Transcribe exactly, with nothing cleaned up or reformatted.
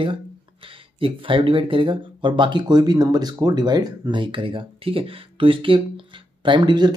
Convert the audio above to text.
एक five divide करेगा और बाकी कोई भी नंबर इसको डिवाइड नहीं करेगा, ठीक है। तो इसके प्राइम डिविजर।